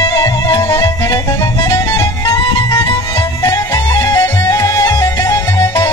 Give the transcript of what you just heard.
(no speech)